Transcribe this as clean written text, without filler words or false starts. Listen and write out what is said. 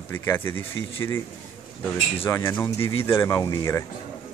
Complicati e difficili, dove bisogna non dividere ma unire.